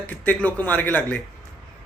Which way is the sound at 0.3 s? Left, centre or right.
Left.